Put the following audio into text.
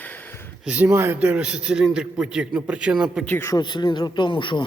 Знімаю, дивлюся, циліндрик потік. Ну, причина потікшого циліндра в тому, що